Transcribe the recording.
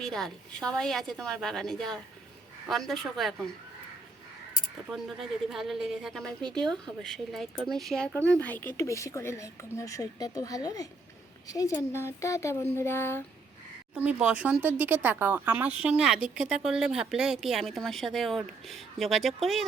বিড়াল সবাই আছে তোমার বাগানে, যাও গন্ধ শোকো এখন। তো বন্ধুরা, যদি ভালো লেগে থাকে আমার ভিডিও, অবশ্যই লাইক করবেন, শেয়ার করবেন। ভাইকে একটু বেশি করে লাইক করবেন, ওর শরীরটা তো ভালো নয়, সেই জন্য। টাটা বন্ধুরা। তুমি বসন্তের দিকে তাকাও, আমার সঙ্গে আদিক্ষেতা করলে ভাবলে কি আমি তোমার সাথে ওর যোগাযোগ করি?